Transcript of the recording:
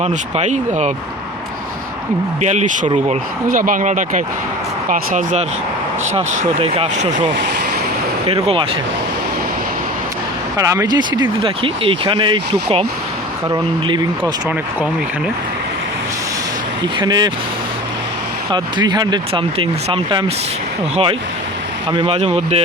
মানুষ পায় 4200 রুবল, যা বাংলা টাকায় 5700 থেকে 800 এরকম আসে। আর আমি যে সিটিতে থাকি এইখানে একটু কম, কারণ লিভিং কস্ট অনেক কম এখানে। এখানে 300 সামথিং সামটাইমস হয়। আমি মাঝে মধ্যে।